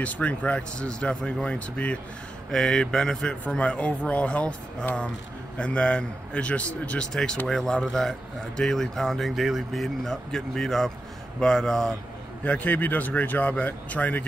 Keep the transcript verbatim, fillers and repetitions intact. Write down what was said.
Spring practice is definitely going to be a benefit for my overall health. Um, and then it just it just takes away a lot of that uh, daily pounding, daily beating up, getting beat up. But uh, yeah, K B does a great job at trying to get.